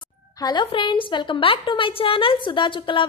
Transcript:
Hello friends, welcome back to my channel Sudha Chukkala.